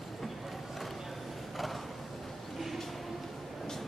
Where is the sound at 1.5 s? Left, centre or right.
Centre.